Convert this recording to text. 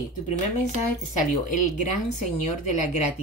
Tu primer mensaje te salió el gran señor de la gratitud.